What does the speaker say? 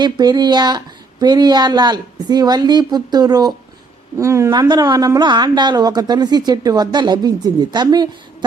పెరియాలాల్ శ్రీ వల్లీపుత్తూరు నందనవనంలో ఆండాలు ఒక తులసి చెట్టు వద్ద లభించింది.